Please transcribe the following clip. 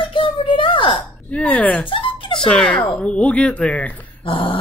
Covered it up. Yeah. What are you talking about? So we'll get there.